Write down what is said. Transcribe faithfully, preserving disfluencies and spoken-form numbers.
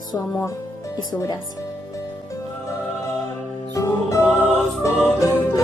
su amor y su gracia.